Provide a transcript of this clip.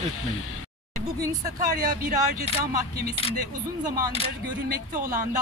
Etmeyin. Bugün Sakarya Bir Ağır Ceza Mahkemesi'nde uzun zamandır görülmekte olan